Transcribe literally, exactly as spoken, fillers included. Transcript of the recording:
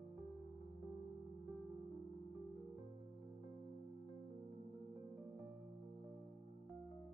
(no speech)